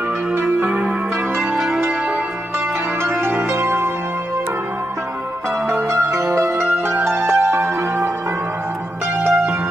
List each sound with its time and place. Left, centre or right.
0.3 s music: right
1.7 s music: right
3.0 s music: right
5.7 s music: right
9.2 s music: right